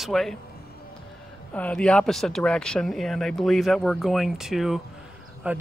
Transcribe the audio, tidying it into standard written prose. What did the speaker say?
Way, the opposite direction, and I believe that we're going to